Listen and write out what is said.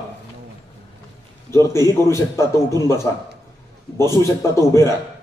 जर तेही करू शकता तर उठून बसा, बसू शकता तर उभे राहा.